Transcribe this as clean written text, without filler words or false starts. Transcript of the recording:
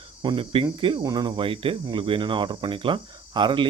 ஒன்று பிங்க்கு, ஒன்று ஒயிட்டு. உங்களுக்கு வேணும்னா ஆர்டர் பண்ணிக்கலாம். அரளி.